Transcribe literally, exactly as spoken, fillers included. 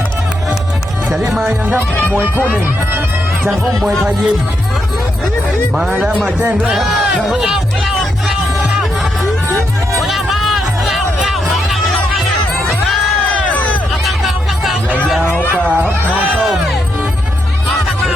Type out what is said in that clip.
จะรีบมายังครับมวยคู่หนึ่ง ช่างอุ้มมวยไทยยิม มาแล้วมาแจ้งด้วยครับช่างอุ้ม ยาวกว่าครับน้องส้ม